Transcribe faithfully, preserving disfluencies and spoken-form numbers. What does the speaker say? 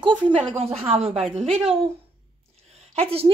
Koffiemelk, want dat halen we bij de Lidl. Het is niet.